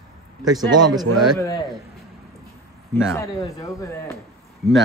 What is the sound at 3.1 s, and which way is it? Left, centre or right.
Speech, centre.